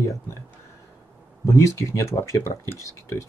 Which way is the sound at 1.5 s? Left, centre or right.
Left.